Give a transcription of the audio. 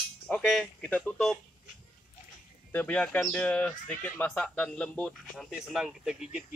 Okey, kita tutup. Kita biarkan dia sedikit masak dan lembut. Nanti senang kita gigit.